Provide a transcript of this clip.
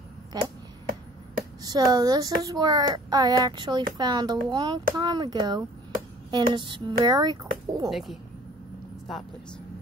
Okay. So this is where I actually found a long time ago, and it's very cool. Nikki, stop, please.